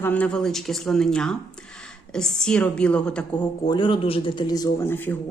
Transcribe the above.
Вам невеличке слоненя сіро-білого такого кольору, дуже деталізована фігура.